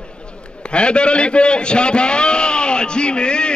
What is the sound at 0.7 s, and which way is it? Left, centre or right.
A man's voice, left.